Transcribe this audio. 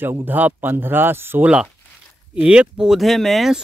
14, 15, 16, एक पौधे में।